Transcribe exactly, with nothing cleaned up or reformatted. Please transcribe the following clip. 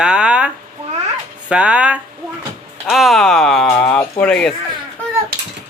সা আ পড়ে গেছে।